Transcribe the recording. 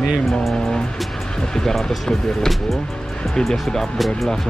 Ini mau 300 lebih ribu, tapi dia sudah upgrade lah.